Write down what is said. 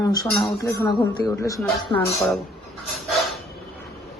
সোনা উঠলে, সোনা ঘুম থেকে উঠলে সোনাকে স্নান করাবো।